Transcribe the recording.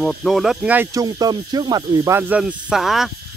Một lô đất ngay trung tâm trước mặt Ủy ban dân xã.